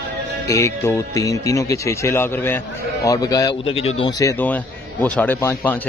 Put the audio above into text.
1, 2, 3, तीनों के 6-6 लाख रुपए हैं। और बकाया उधर के जो दो से दो हैं वो 5.5-5 है।